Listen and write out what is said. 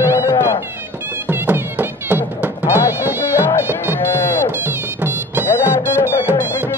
وڏو آ. ها شيدي، ها شيدي. هيڏا تنهنجو بشر شيدي.